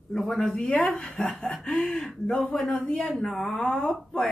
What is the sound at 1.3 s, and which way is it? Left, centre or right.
Chuckle, centre.